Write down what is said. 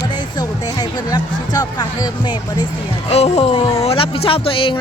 บ่ได้ส่งแต่ให้เพิ่นรับผิดชอบค่าเทอมแม่บ่ได้เสีย โอ้โห รับผิดชอบตัวเอง.